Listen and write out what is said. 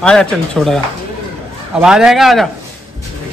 आजा चल छोड़ा, अब आ जाएगा, आजा।